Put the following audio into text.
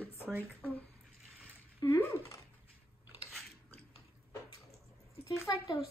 It's like, It tastes like those.